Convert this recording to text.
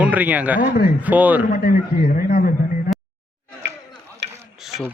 பவுண்ட்ரிங்க அங்கே. 4. மட்டை வீச்சு ரெய்னா அணியினர்.